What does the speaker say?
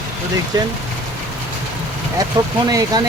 তো দেখছেন এতক্ষণে এখানে।